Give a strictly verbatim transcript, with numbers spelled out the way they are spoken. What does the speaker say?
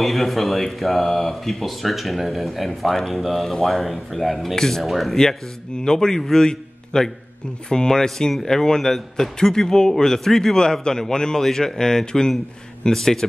Even for like uh, people searching it and, and finding the, the wiring for that and making it work. Yeah, because nobody really, like, from what I've seen, everyone that the two people or the three people that have done it, one in Malaysia and two in, in the States, I